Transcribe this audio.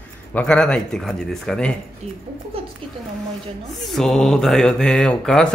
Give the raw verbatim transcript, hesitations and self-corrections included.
わからないって感じですかね。で、僕がつけた名前じゃない。そうだよね。お母さ